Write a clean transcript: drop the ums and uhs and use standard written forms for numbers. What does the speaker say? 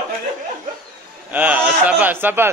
Sabas, sabas.